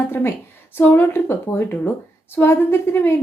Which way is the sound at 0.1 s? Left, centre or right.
Left.